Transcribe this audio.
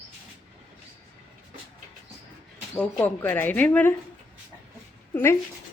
બહુ કોમ કરાય નહીં મને, નહીં.